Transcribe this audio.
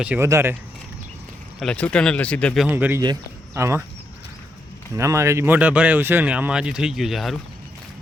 પછી વધારે એટલે છૂટે ને એટલે સીધા ભેહું કરી જાય આમાં. ને આમાં હજી મોઢા ભરાયું છે ને આમાં હજી થઈ ગયું છે સારું.